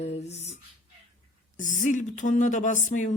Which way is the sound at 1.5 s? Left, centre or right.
Left.